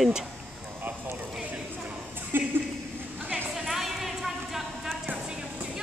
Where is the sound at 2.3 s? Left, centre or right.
Right.